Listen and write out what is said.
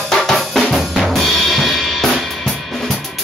(no speech)